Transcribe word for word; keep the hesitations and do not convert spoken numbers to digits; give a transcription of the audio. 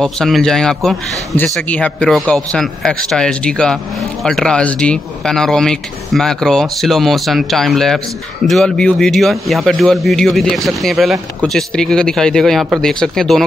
Option मिल जाएगा आपको, जैसे कि है प्रो का option, extra H D का, ultra H D, panoramic, macro, slow motion, time lapse, dual view video. यहाँ पर डुअल वीडियो भी देख सकते हैं, पहले कुछ इस तरीके का दिखाई देगा, यहाँ पर देख सकते हैं दोनों।